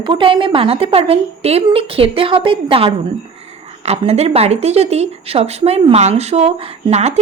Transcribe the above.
অল্প টাইমে বানাতে পারবেন, তেমনি খেতে হবে দারুণ। আপনাদের বাড়িতে যদি সবসময় মাংস না।